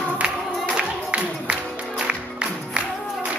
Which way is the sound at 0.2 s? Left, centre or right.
Right.